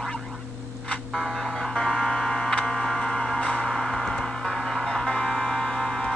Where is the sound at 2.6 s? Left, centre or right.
Centre.